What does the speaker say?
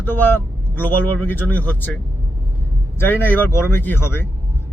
হয়তো বা গ্লোবাল ওয়ার্মিংয়ের জন্যই হচ্ছে, জানি না এবার গরমে কি হবে।